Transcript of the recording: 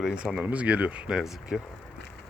İnsanlarımız geliyor ne yazık ki.